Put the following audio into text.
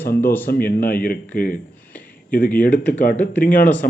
சந்தோஷம் என்ன இருக்குது? இதுக்கு எடுத்துக்காட்டு திருஞான.